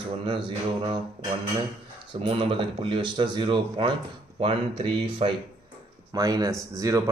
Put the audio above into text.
1 0 1. So மூணு number தள்ளி புள்ளி வச்சுட்டா 0.135 minus 0.